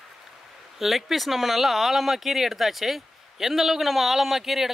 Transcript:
Leg piece நம்ம நல்லா ஆழமாக கீறி எடுத்தாச்சு. எந்த அளவுக்கு நம்ம ஆழமாக கீறி